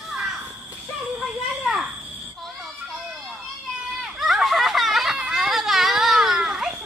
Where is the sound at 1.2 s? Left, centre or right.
Centre.